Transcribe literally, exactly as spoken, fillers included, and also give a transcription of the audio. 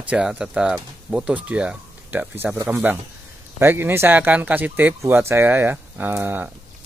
Aja tetap putus dia, tidak bisa berkembang. Baik, ini saya akan kasih tip buat saya ya. Uh,